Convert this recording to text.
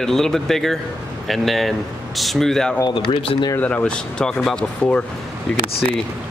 A little bit bigger and then smooth out all the ribs in there that I was talking about before. You can see.